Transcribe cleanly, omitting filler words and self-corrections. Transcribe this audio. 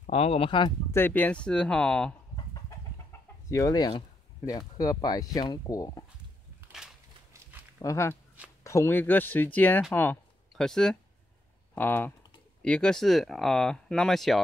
好，我们看这边是哈，有两颗百香果。我看同一个时间哈，可是啊，一个是啊那么小。